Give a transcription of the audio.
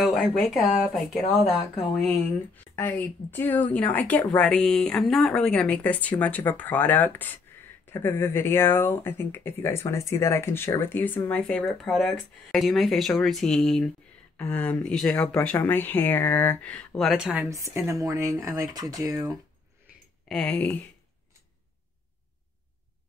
I wake up, I get all that going. I do, you know, I get ready. I'm not really going to make this too much of a product type of a video. I think if you guys want to see that, I can share with you some of my favorite products. I do my facial routine. Usually I'll brush out my hair. A lot of times in the morning, I like to do a